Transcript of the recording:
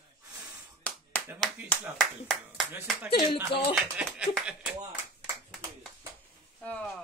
Ja mam 5 lat tylko. Ja się tak Tylko. O.